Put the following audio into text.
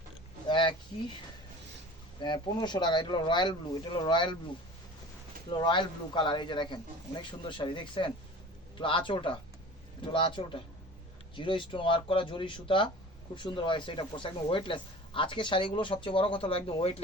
কি 1500 টাকা। এটা হলো রয়্যাল ব্লু, এটা হলো রয়্যাল ব্লু, এটা হলো royal blue colour. এই যে দেখেন, অনেক সুন্দর শাড়ি, দেখছেন? এটা হলো আঁচলটা, এটা হলো আঁচলটা, zero stone work করা, জরি সুতা, খুব সুন্দর হয়েছে। এটা করছে একদম ওয়েটলেস। আজকে শাড়িগুলো সবচেয়ে বড় কথা হলো একদম ওয়েটলেস।